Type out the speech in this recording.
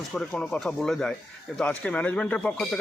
করে কোনো কথা বলে দেয়, কিন্তু আজকে ম্যানেজমেন্টের পক্ষ থেকে।